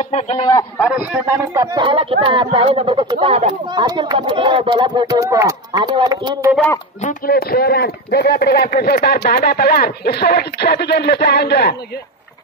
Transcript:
जीतने के लिए और इस टूर्नामेंट का पहला खिताब, पहले नंबर का खिताब हासिल करने के लिए बेलापुर टीम को आने वाली 3 गेंदों जीत के लिए 6 रन देखना पड़ेगा। फिर से एक बार दादा तैयार, इस ओवर की चौथी गेंद लेके आएंगे।